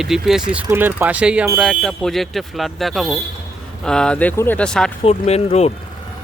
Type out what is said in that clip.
DPS স্কুলের পাশেই আমরা একটা প্রজেক্টে ফ্ল্যাট দেখাবো। দেখুন, এটা 60 foot main road.